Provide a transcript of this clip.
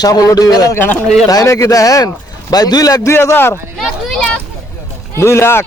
সাফল্য তাই নাকি? দেখেন ভাই, 2,02,000, 2 লাখ।